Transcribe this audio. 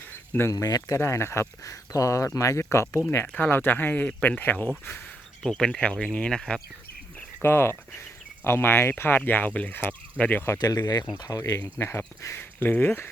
1 เมตรก็ได้นะครับ พอไม้ยึดเกาะปุ๊บเนี่ยถ้าเราจะให้เป็นแถว ปลูกเป็นแถวอย่างนี้นะครับ ก็ เอาไม้พาดยาวไปเลยครับ แล้วเดี๋ยวเขาจะเลื้อยของเขาเองนะครับ หรือ